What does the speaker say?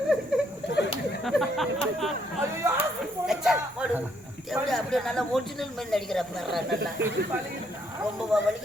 ஐயோ, ஹாஸ்பிட்டல் போகணும்டா. ச்சே, போடு. எப்படி அப்படியே நல்லா ஒரிஜினல் மாதிரி நடிக்கிற பாருடா, நல்லா. ரொம்ப வலி.